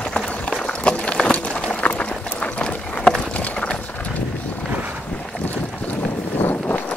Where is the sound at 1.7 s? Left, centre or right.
Left.